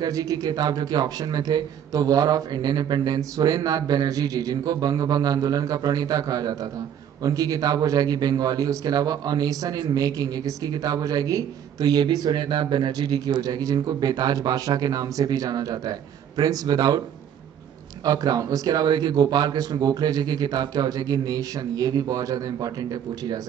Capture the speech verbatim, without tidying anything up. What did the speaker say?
जी की किताब जो कि ऑप्शन में थे तो war of Indian independence. Surendra Nath Banerjee ji जिनको बंग भंग आंदोलन का प्रणेता कहा जाता था, उनकी किताब हो जाएगी बंगाली। उसके अलावा a nation in making, ये किसकी किताब हो जाएगी? तो ये भी सुरेंद्र नाथ बनर्जी जी की हो जाएगी, जिनको बेताज बादशाह के नाम से भी जाना जाता है, Prince without a crown. उसके अलावा देखिए गोपाल कृष्ण गोखले जी की किताब क्या हो जाएगी? नेशन। ये भी बहुत ज़्यादा इंपॉर्टेंट है, पूछी जा सकती।